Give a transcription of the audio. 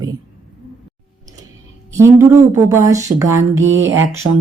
হিন্দুরা উপবাস, গান গেয়ে একসঙ্গে।